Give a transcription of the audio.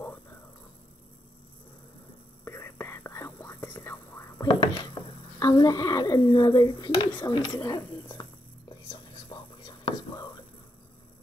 Be right back. I don't want this no more. Wait. I'm gonna add another piece. I want to see what happens. Please don't explode. Please don't explode.